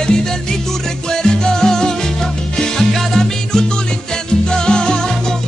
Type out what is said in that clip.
Vive en mí tu recuerdo, a cada minuto lo intento.